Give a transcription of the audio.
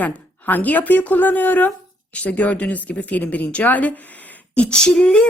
Hangi yapıyı kullanıyorum? İşte gördüğünüz gibi fiilin birinci hali. İçilli.